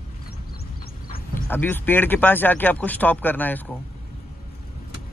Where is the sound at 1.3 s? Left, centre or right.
Centre.